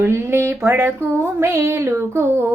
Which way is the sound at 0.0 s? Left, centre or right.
Right.